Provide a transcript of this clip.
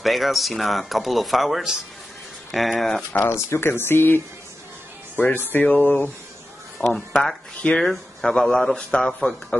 Vegas in a couple of hours. As you can see, we're still unpacked here. Have a lot of stuff.